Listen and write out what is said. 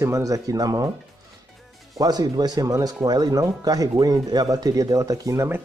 Semanas aqui na mão, quase 2 semanas com ela e não carregou, e a bateria dela tá aqui na metade.